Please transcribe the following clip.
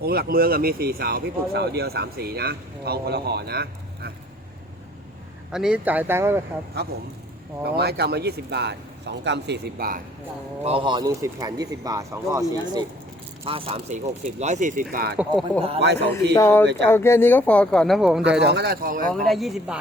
องค์หลักเมืองอะมีสี่เสาพี่ปลูกเสาเดียวสามสีนะทองคนละห่อนะอ่ะ อันนี้จ่ายตังค์แล้วเหรอครับ ครับผม อ๋อ ดอกไม้กรัมมา20 บาท2กรัม40 บาท ทองห่อหนึ่ง10แผ่น20 บาท2ห่อ40ผ้าสามสี60 140 บาทไหว้สองที่ เอา ครบเลยจ้ะ เอาแค่นี้ก็พอก่อนนะผมเดี๋ยว ทองก็ได้ทอง ทองก็ได้20 บาท.